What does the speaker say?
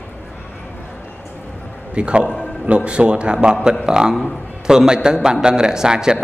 ភិក្ខុលោកសួរថា បពិតព្រះអង្គ ធ្វើម៉េចទៅបានដឹងរក្សាចិត្ត?